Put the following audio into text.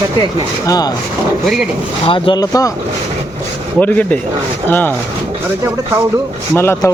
వరిగడ్డి. ఆ జొల్లతో వరిగడ్డి. మరి వచ్చేప్పుడు తౌడు. మళ్ళా.